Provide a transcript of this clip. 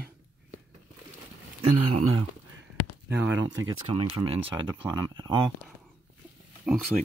And I don't know. Now I don't think it's coming from inside the plenum at all. Looks like